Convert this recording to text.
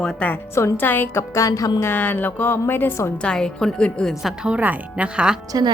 แต่สนใจกับการทำงานแล้วก็ไม่ได้สนใจคนอื่นๆสักเท่าไหร่นะคะฉะนั้น